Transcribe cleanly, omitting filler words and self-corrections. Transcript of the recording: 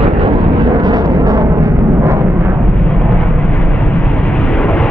(no speech)